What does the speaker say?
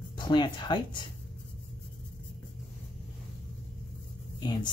Plant height and